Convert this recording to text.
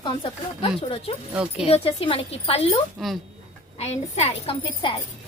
Concept లో చూడొచ్చు. ఇది వచ్చేసి మనకి పళ్ళు అండ్ శారీ, కంప్లీట్ శారీ.